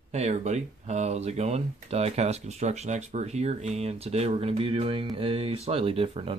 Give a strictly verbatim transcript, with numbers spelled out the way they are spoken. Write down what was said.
Hey everybody, how's it going? Diecast Construction Expert here, and today we're gonna be doing a slightly different